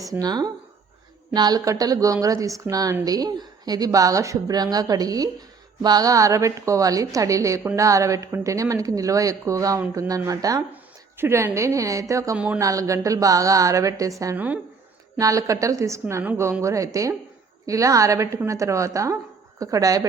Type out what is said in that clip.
4 కట్టలు గోంగూర తీసుకున్నాను అండి. ఇది బాగా శుభ్రంగా కడిగి బాగా ఆరబెట్టుకోవాలి. తడి లేకుండా ఆరబెట్టుకుంటేనే మనకి నిల్వ ఎక్కువగా ఉంటుందన్నమాట. చూడండి, నేనైతే ఒక 3-4 గంటలు బాగా ఆరబెట్టేశాను. 4 కట్టలు తీసుకున్నాను గోంగూర అయితే. ఇలా ఆరబెట్టుకున్న తర్వాత ఒక కడాయి.